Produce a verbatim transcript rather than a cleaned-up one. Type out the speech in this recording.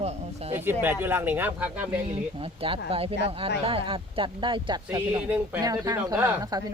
เลขสิบแปดอยู่ล่างนี่งามคักงามแน่อีหลี จัดไปพี่น้องอัดได้อัดจัดได้จัดค่ะพี่น้อง สี่หนึ่งแปด แนวทางเท่านั้นนะคะพี่